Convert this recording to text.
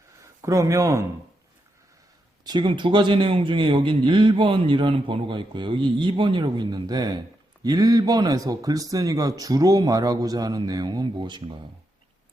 그러면 지금 두 가지 내용 중에 여긴 1번이라는 번호가 있고요. 여기 2번이라고 있는데 1번에서 글쓴이가 주로 말하고자 하는 내용은 무엇인가요?